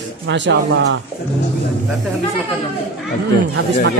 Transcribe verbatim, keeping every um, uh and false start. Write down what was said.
Masya Allah. Nanti habis makan. Hmm, habis makan.